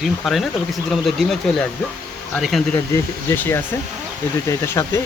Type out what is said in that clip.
ডিম পারে না, তবে কিছুদিনের মধ্যে ডিমে চলে আসবে। আর এখানে দুইটা দেশি আছে, এই দুইটা এটার সাথে।